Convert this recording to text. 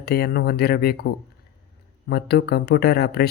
ಹೊಂದಿರಬೇಕು ಮತ್ತು computer operation.